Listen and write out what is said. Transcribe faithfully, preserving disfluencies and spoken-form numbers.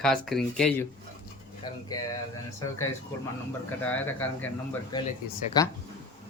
ખાસ કરીને કહેજો, કારણ કે સરકારી સ્કૂલમાં નંબર કઢાવ્યા હતા, કારણ કે નંબર પહેલેથી જ છે કા.